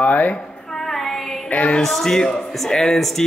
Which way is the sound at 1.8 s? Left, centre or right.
Centre.